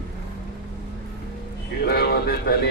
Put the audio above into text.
केरळमध्ये त्यांनी.